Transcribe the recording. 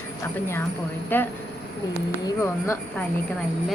അപ്പം ഞാൻ പോയിട്ട് വേഗം ഒന്ന് തലയൊക്കെ നല്ല